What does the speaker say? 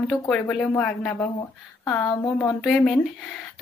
কৰিবলৈ মই আগ নাবাঢ়োঁ। মোৰ মনটোৱে মেইন।